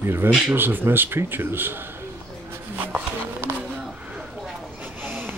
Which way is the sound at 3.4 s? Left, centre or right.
Right.